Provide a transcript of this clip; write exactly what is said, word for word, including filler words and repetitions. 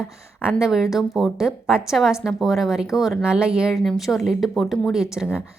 அந்த விழுதும் போட்டு பச்சை வாசனை போகிற வரைக்கும் ஒரு நல்லா ஏழு நிமிஷம் ஒரு லிட்டு போட்டு மூடி வச்சுருங்க.